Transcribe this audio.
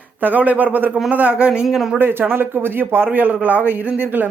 தகவலை பார்ப்பதற்கு முன்னதாக நீங்கள் நம்மளுடைய சேனலுக்கு புதிய பார்வையாளர்களாக இருந்தீர்கள்.